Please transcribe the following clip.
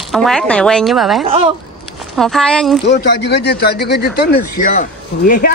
Ông bác này quen với bà bác. Một hai anh. 在这个就真的是啊。